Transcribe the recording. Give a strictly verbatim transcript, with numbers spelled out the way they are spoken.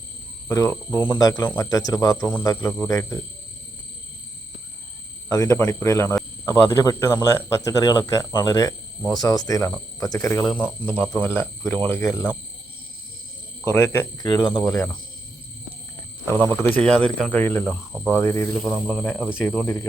ഒരു room ഉണ്ടാക്കലും attached bathroom ഉണ്ടാക്കലും കൂടിയായിട്ട് അതിന്റെ പണിപ്പുരയിലാണ്. അപ്പോൾ അതിൽ പെട്ട് നമ്മളെ പച്ചക്കറികളൊക്കെ വളരെ മോശാവസ്ഥയിലാണ്. പച്ചക്കറികൾ എന്ന് മാത്രമല്ല, കുരുമുളക് എല്ലാം കുറേയൊക്കെ കേട് വന്ന പോലെയാണ്. അപ്പോൾ നമുക്കിത് ചെയ്യാതിരിക്കാൻ കഴിയില്ലല്ലോ. അപ്പോൾ അതേ രീതിയിൽ ഇപ്പോൾ നമ്മളങ്ങനെ അത് ചെയ്തുകൊണ്ടിരിക്കുകയാണ്.